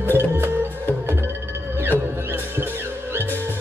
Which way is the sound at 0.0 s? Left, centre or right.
Right.